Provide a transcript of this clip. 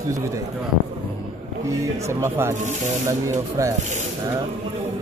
Exclusivité. Kii c'est Mafadi, c'est un ami, un frère, ah.